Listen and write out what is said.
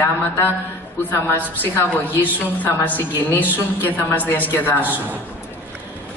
Που θα μας ψυχαγωγήσουν, θα μας συγκινήσουν και θα μας διασκεδάσουν.